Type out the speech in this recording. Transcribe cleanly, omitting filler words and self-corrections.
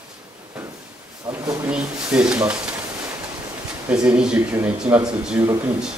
監督に指定します。平成29年1月16日。